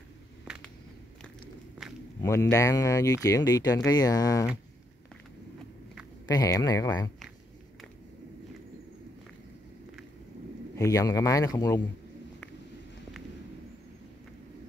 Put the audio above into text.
Mình đang di chuyển đi trên cái hẻm này các bạn. Hy vọng là cái máy nó không rung.